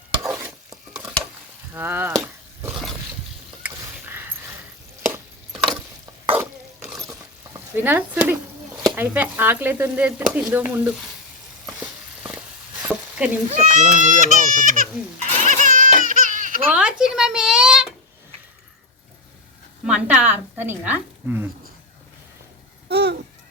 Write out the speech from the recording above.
వినాల్ చూడి, అయిపోయి. ఆకలి అవుతుంది అయితే తిందో ముందు. ఒక్క నిమిషం. ఏమైనా ముయ్యాలా అవసరం లేదా? ఓ చిన్న మమ్మీ, మంట ఆర్పుతాను ఇంకా.